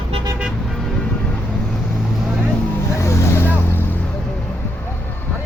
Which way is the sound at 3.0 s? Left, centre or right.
Left.